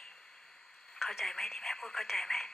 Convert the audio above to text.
เข้าใจไหมที่แม่พูดเข้าใจไหม?